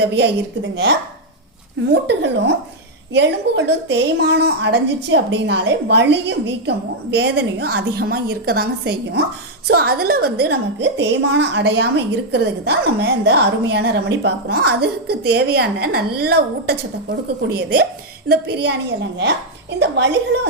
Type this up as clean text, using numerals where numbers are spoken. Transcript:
உதவியாக இருக்குதுங்க. மூட்டுகளும் எலும்புகளும் தேய்மானம் அடைஞ்சிச்சு அப்படின்னாலே வலியும் வீக்கமும் வேதனையும் அதிகமாக இருக்க தாங்க செய்யும். ஸோ அதில் வந்து நமக்கு தேய்மானம் அடையாமல் இருக்கிறதுக்கு தான் நம்ம இந்த அருமையான ரெமடி பார்க்குறோம். அதுக்கு தேவையான நல்ல ஊட்டச்சத்தை கொடுக்கக்கூடியது இந்த பிரியாணி இலைங்க. இந்த வலிகளை.